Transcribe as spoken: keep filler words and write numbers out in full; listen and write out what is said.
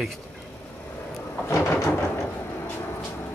Çekti.